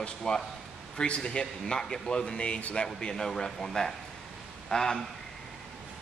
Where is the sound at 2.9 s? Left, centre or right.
Centre.